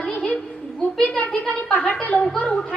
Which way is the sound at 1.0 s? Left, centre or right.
Left.